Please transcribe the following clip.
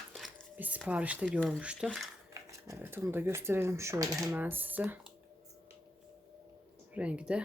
Bir siparişte görmüştü. Evet, onu da gösterelim şöyle hemen size. Rengi de.